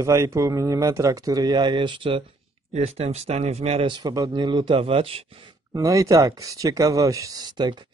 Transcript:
2,5 mm, który ja jeszcze jestem w stanie w miarę swobodnie lutować. No i tak, z ciekawostek.